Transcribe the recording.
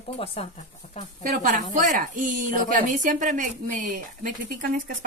Pongo así, acá. Pero para afuera. Y lo que a mí siempre me critican es que es